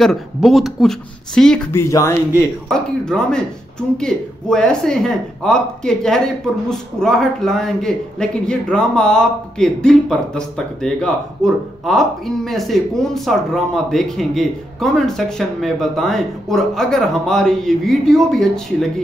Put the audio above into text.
बहुत कुछ सीख भी जाएंगे। बाकी ड्रामे चूंकि वो ऐसे हैं आपके चेहरे पर मुस्कुराहट लाएंगे, लेकिन ये ड्रामा आपके दिल पर दस्तक देगा। और आप इनमें से कौन सा ड्रामा देखेंगे कमेंट सेक्शन में बताएं। और अगर हमारी ये वीडियो भी अच्छी लगी।